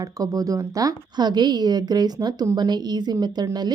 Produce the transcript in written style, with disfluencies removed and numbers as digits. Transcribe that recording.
ಮಾಡ್ಕೋಬೋದು ಅಂತ. ಹಾಗೆ ಈ ಎಗ್ ರೈಸ್ನ ತುಂಬಾ ಈಸಿ ಮೆಥಡ್ನಲ್ಲಿ.